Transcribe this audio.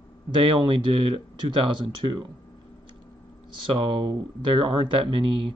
They only did 2002. So there aren't that many.